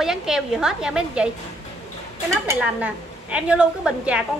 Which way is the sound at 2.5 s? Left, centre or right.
Centre.